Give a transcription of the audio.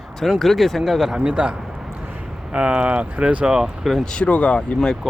저는 그렇게 생각을 합니다. 그래서 그런 치료가 임했고.